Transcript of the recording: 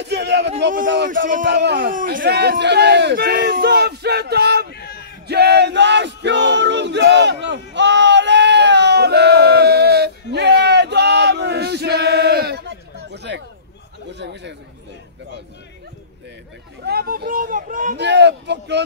Jedziemy, nawet chłopy, dawaj, dawaj, dawaj! Jesteśmy zawsze tam, gdzie nasz piorun gra! Ale, ale, nie damy się! Łuszek, Łuszek, Łuszek, Brawo, brawo, brawo! Nie.